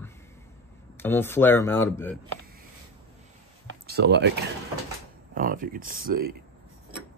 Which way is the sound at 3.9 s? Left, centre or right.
Right.